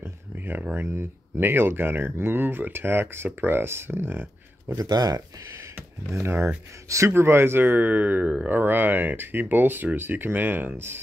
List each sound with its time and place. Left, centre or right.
0.8 s speech: right
4.7 s speech: right
6.1 s speech: right